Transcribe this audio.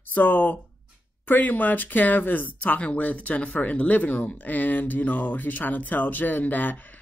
So pretty much Kev is talking with Jennifer in the living room, and, you know, he's trying to tell Jen that